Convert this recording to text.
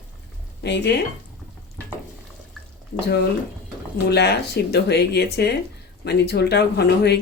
এই যে ঝোল মূলা সিদ্ধ হয়ে গিয়েছে, মানে ঝোলটাও ঘন হয়ে।